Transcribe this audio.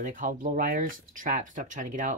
Are they called lowriders? Trapped, stuck, trying to get out.